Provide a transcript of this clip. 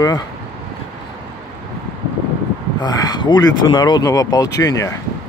Улица Народного ополчения.